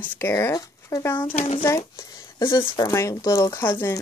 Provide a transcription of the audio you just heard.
Mascara for Valentine's Day. This is for my little cousin.